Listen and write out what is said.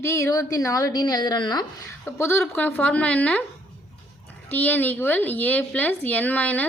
24 டின்னு எழுதுறோம்னா, இப்போ பொது உறுப்புக்கான ஃபார்முலா என்ன? Tn equal a plus n minus.